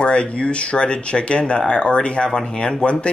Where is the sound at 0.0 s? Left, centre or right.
Left.